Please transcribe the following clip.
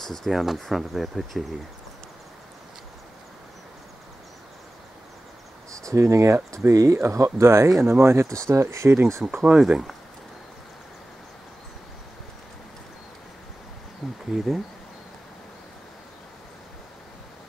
Is down in front of our picture here. It's turning out to be a hot day and I might have to start shedding some clothing. Okay then.